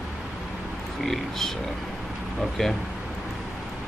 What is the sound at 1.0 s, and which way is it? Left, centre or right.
Speech, centre.